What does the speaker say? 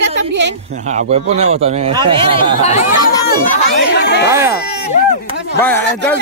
También. Ah, puedes poner vos también. A ver, vaya, vaya, entonces.